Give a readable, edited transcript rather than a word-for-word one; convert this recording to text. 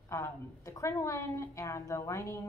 the crinoline and the lining.